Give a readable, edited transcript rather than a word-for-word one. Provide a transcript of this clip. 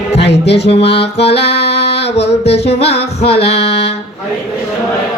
খাইতে সময় কলা, বলতে সময় খলা।